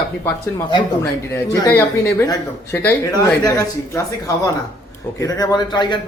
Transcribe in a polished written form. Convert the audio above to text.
আপনি পাচ্ছেন মাত্র 299। যেটাই আপনি নেবেন সেটাই এটা আমি দেখাচ্ছি ক্লাসিক হাভানা। এটাকে বলে টাইগার।